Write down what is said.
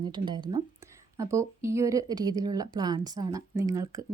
പറഞ്ഞിട്ടുണ്ടായിരുന്നു. അപ്പോൾ ഈ ഒരു രീതിയിലുള്ള പ്ലാന്റ്സാണ് നിങ്ങൾക്ക്.